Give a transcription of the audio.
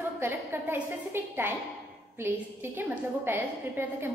वो कलेक्ट करता है specific time place, ठीक है, मतलब वो पहले से प्रिपेयर था कि।